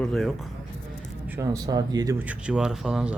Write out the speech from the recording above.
Da yok. Şu an saat 7.30 civarı falan zaten.